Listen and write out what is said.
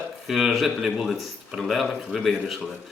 Жителі вулиць прилеглих вирішили.